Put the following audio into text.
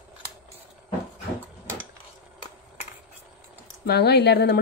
മാങ്ങ ഇല്ലായിരുന്നു നമ്മൾ.